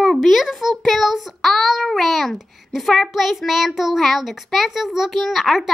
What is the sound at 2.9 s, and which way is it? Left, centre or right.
A child's voice, centre.